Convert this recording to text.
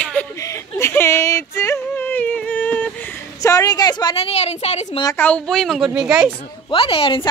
Birthday to you. Sorry guys, wala ni Arin Saris, mga cowboy manggod mi guys. Wala arin.